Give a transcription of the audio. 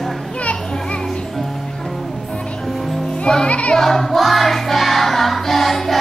Water spout off the